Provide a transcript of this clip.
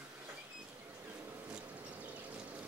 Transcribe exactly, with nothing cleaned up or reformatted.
(no speech)